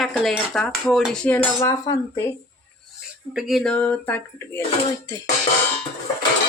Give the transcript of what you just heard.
टाकलंय. आता थोडीशी याला वाफ आणते. कुठं गेलं ताट? कुठं गेलं? इथे.